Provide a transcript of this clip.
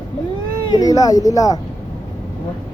อย่าลีลาอย่าลีลา